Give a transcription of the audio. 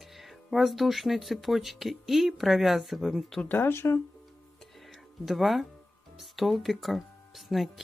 воздушной цепочки и провязываем туда же 2 столбика с накидом.